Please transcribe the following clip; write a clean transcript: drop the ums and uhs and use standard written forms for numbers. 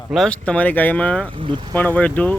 Plus તમારી ગાયમાં દૂધ પણ વધ્યું.